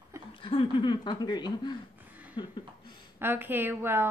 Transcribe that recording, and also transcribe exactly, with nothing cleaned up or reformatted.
I'm hungry. Okay, well.